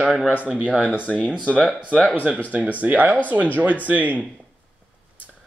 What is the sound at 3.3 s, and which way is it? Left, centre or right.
Speech, right.